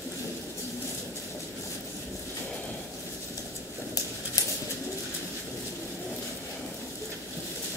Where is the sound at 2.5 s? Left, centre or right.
Left.